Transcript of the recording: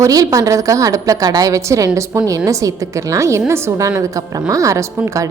பொரியல் பண்ணுறதுக்காக அடுப்பில் கடாய் வச்சு 2 ஸ்பூன் எண்ணெய் சேர்த்துக்கிடலாம். எண்ணெய் சூடானதுக்கப்புறமா அரை ஸ்பூன் கடுகு.